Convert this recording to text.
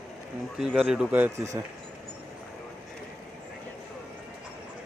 কি গাড়ি ঢুকাইতেছে।